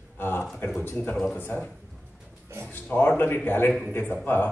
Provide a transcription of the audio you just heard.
అక్కడికి వచ్చిన తర్వాత sir, extraordinary talent ఉంటే తప్ప.